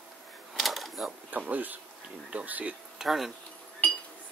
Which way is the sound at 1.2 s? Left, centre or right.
Right.